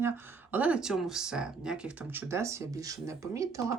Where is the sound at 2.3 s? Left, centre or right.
Right.